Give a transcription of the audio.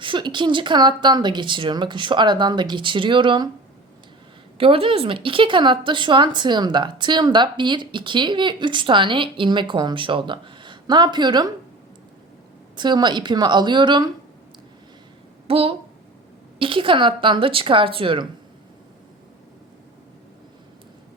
Şu ikinci kanattan da geçiriyorum. Bakın şu aradan da geçiriyorum. Gördünüz mü? İki kanatta şu an tığımda. Tığımda 1, 2 ve 3 tane ilmek olmuş oldu. Ne yapıyorum? Tığıma ipimi alıyorum. Bu iki kanattan da çıkartıyorum.